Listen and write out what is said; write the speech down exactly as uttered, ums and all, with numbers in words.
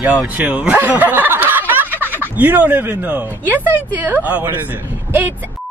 Yo, chill, bro. You don't even know. Yes, I do. Alright, what is it? It's.